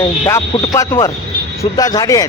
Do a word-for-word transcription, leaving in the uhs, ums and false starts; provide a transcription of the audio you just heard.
ह्या फुटपाथवर सुद्धा झाडी आहेत.